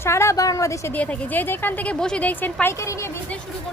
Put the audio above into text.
সারা বাংলাদেশে দিয়ে থাকি। যে যেখান থেকে বসে দেখছেন পাইকারি নিয়ে বিজনেস শুরু।